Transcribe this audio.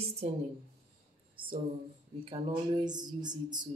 Thinning, so we can always use it to.